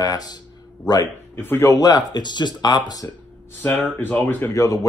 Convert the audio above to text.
Right. If we go left, it's just opposite. Center is always going to go the